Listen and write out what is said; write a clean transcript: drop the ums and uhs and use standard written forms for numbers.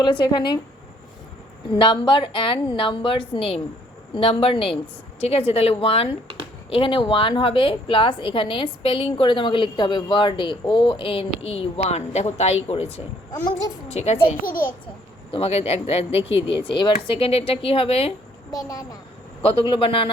বলেছে এখানে? Number and numbers name, number names, ঠিক আছে? তাহলে ওয়ান, এখানে ওয়ান হবে, প্লাস এখানে স্পেলিং করে তোমাকে লিখতে হবে ওয়ার্ডে ONE, one. দেখো, তাই করেছে। আমাকে ঠিক আছে। দেখিয়ে দিয়েছে। তোমাকে দেখিয়ে দিয়েছে। এবার সেকেন্ড এরটা কী হবে? ব্যানানা। কতগুলো বানানা?